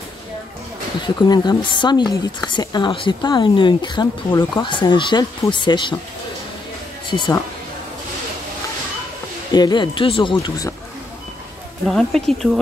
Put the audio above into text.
Elle fait combien de grammes? 100 millilitres. Alors c'est pas une crème pour le corps, c'est un gel peau sèche. C'est ça. Et elle est à 2,12 €. Alors un petit tour.